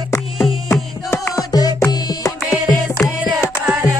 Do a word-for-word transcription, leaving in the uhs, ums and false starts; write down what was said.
की दूध की, मेरे सिर पर।